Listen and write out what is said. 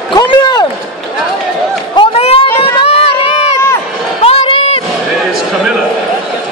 Kom igen! Kom igen nu, Marit! Marit! It is Camilla.